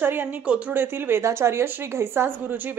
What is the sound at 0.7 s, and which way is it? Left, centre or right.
A woman's voice, right.